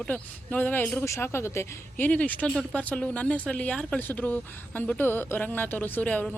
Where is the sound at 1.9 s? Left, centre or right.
Left.